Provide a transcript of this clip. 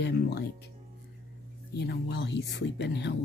Him, like, you know, while he's sleeping, he'll